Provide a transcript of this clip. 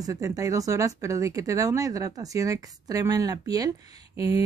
72 horas, pero de que te da una hidratación extrema en la piel.